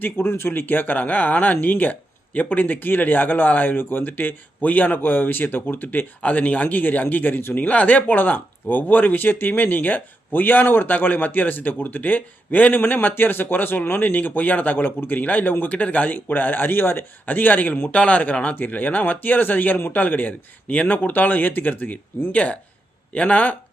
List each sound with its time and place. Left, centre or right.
0.0 s speech: left